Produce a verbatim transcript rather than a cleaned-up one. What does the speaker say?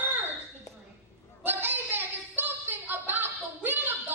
Urge to drink. But amen, it's something about the will of God.